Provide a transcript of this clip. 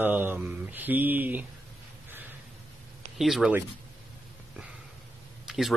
He's really